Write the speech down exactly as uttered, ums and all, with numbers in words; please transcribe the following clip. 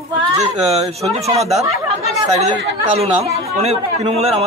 যে সঞ্জীব সমাদ্দার, সাইডে যে কালু নাম, উনি তৃণমূলের।